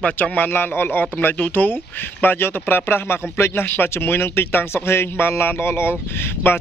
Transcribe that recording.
បាទចង់បានឡានល្អល្អតម្លៃទូធូបាទយកទៅប្រើប្រាស់បាទកុំភ្លេចណាបាទជាមួយនឹងទីតាំងសុកហេងបាទឡានល្អល្អបាទ។